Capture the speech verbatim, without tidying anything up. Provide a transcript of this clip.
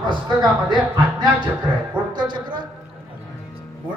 मस्तकामध्ये आज्ञाचक्र आहे. कोणतं चक्र?